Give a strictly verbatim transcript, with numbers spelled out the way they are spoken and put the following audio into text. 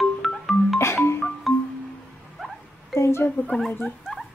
大丈夫、小麦。